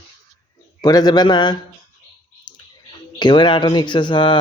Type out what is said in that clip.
পড়ে যাবে না। কেউ আটা নিকছে।